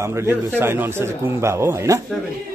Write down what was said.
हाम्रो लिम्बू साइनो अनुसार चाहिँ कुङबा हो हैन।